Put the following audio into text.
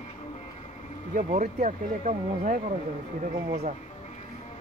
গিয়ে বড়িতে আটকাইলে একটা মজাই করা যাবে, সেরকম মজা।